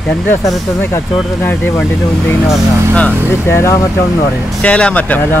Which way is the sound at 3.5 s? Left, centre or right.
Left.